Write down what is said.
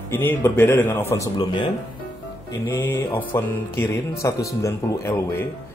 Ini berbeda dengan oven sebelumnya. Ini oven Kirin 190 LW.